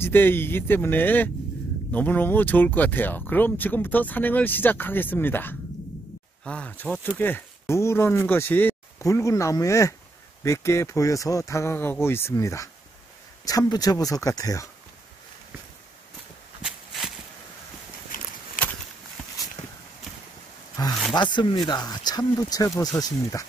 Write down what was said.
지대이기 때문에 너무너무 좋을 것 같아요. 그럼 지금부터 산행을 시작하겠습니다. 아, 저쪽에 누런 것이 굵은 나무에 몇 개 보여서 다가가고 있습니다. 참부채버섯 같아요. 아, 맞습니다. 참부채버섯입니다.